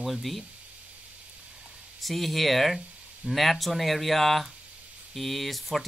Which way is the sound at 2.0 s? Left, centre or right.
Centre.